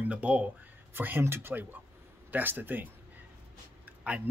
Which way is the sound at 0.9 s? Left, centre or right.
Right.